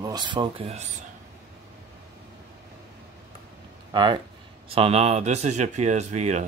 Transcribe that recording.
Lost focus. Alright, so now this is your PS Vita.